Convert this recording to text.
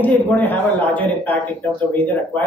It's going to have a larger impact in terms of either acquiring.